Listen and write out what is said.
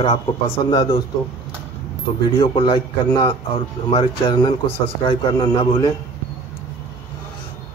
अगर आपको पसंद आए दोस्तों तो वीडियो को लाइक करना और हमारे चैनल को सब्सक्राइब करना ना भूलें।